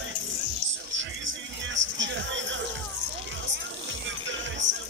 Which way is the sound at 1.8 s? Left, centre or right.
Right.